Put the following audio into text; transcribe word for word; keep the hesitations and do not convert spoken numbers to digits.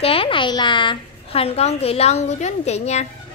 Ché này là hình con kỳ lân của chú anh chị nha.